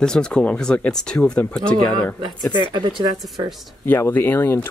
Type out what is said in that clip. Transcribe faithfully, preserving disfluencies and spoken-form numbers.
This one's cool, Mom, because look, it's two of them put together. Oh, Wow. That's it's, fair. I bet you that's a first. Yeah, well, the alien